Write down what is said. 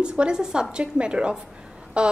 What is the subject matter of